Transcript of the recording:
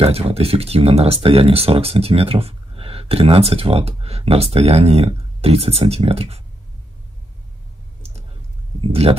5 Вт эффективно на расстоянии 40 см, 13 Вт на расстоянии 30 см. Для